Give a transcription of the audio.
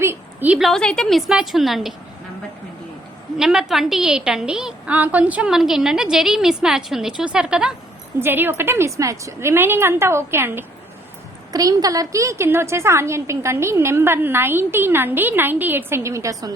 ఈ బ్లౌజ్ అయితే miss match ఉందండి. Number 28. Number 28 అండి. కొంచెం మనకి ఏంటంటే జరీ మిస్ మ్యాచ్ ఉంది, చూసారు కదా? జరీ ఒకటే miss match, remaining అంతా ఓకే అండి. క్రీమ్ కలర్కి కింద వచ్చేసి ఆనియన్ పింక్ అండి. నెంబర్ 19 అండి, 98 సెంటీమీటర్స్ ఉంది.